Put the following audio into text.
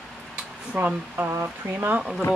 From Prima, a little